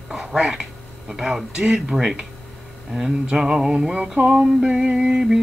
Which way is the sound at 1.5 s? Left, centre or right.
Centre.